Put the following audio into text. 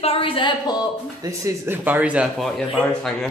Barry's Airport. This is Barry's Airport, yeah, Barry's hangar.